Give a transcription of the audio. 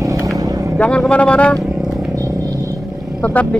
Jangan kemana-mana, tetap di